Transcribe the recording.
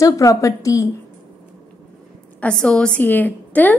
Property. Associative.